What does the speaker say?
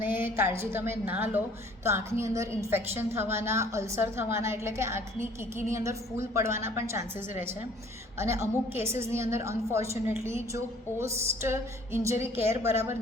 અને કાળજી તમે ના લો તો આંખની અંદર ઇન્ફેક્શન થવાના, અલ્સર થવાના, એટલે કે આંખની કીકીની અંદર ફૂલ પડવાના પણ ચાન્સીસ રહે છે. અને અમુક કેસીસની અંદર અનફોર્ચ્યુનેટલી જો post injury care બરાબર.